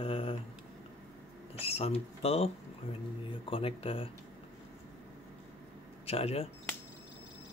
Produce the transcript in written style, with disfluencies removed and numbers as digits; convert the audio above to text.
The sample when you connect the charger.